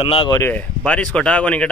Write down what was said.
खतरनाक हो रही है बारिश को ठा कोनी।